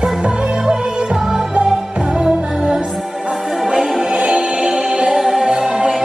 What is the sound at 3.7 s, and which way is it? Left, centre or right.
Music, right.